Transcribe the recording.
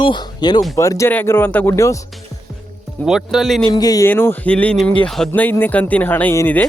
ಏನು ಭರ್ಜರಿ ಆಗಿರುವಂಥ ಗುಡ್ ನ್ಯೂಸ್. ಒಟ್ಟಿನಲ್ಲಿ ನಿಮಗೆ ಏನು ಇಲ್ಲಿ ನಿಮಗೆ 15ನೇ ಕಂತಿನ ಹಣ ಏನಿದೆ.